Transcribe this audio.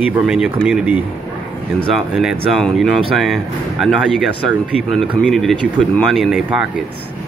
Ebrum in your community in that zone, you know what I'm saying? I know how you got certain people in the community that you putting money in their pockets.